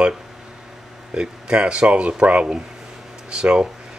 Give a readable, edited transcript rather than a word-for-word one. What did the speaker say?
But it kind of solves the problem. So.